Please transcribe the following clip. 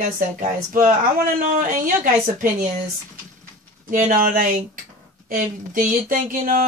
I said, guys, but I want to know in your guys' opinions, you know, like, if do you think, you know,